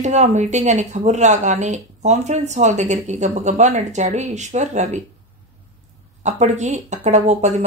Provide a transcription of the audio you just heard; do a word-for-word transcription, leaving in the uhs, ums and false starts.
గా మీటింగ్ అని కబురు రాగానే కాన్ఫరెన్స్ హాల్ దగ్గరికి గబగబా నడిచాడు ఈశ్వర్, రవి. అప్పటికి అక్కడ ఓ పది.